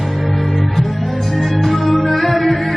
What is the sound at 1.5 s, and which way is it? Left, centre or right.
Music, centre.